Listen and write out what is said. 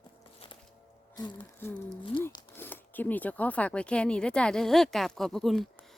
คลิปนี้จะขอฝากไว้แค่นี้เด้อจ้าเด้อกราบขอบพระคุณ